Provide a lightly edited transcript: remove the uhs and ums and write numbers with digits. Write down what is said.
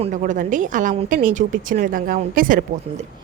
ఉండకూడదండి. అలా ఉంటే నేను చూపించిన విధంగా ఉంటే సరిపోతుంది.